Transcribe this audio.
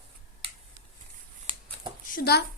Şu da.